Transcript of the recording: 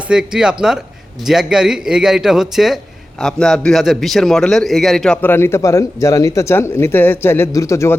আছে একটি আপনার জ্যাক গাড়ি। এই গাড়িটা হচ্ছে আপনার 2020-এর মডেলের। এই গাড়িটা আপনারা নিতে পারেন, যারা নিতে চান, নিতে চাইলে দ্রুত যোগাযোগ।